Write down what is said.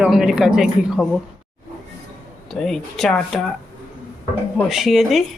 রঙের কাজে কী খবর। তো এই চাটা বসিয়ে দিই।